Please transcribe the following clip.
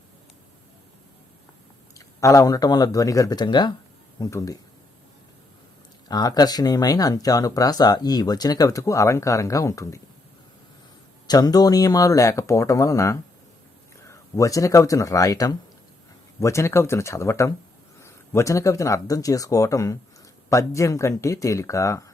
అలా ఉండటం వల్ల ధ్వనిగర్భితంగా ఉంటుంది. ఆకర్షణీయమైన అంత్యానుప్రాస ఈ వచన కవితకు అలంకారంగా ఉంటుంది. ఛందో నియమాలు లేకపోవటం వలన వచన కవితను రాయటం, వచన కవితను చదవటం, వచన కవితను అర్థం చేసుకోవటం పద్యం కంటే తేలిక.